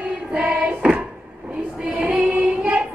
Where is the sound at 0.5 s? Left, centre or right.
Centre.